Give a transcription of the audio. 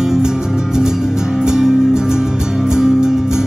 (no speech)